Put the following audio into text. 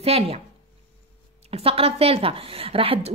الثانية. الفقرة الثالثة راح.